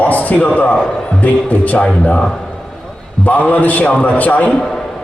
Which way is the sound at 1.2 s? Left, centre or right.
Left.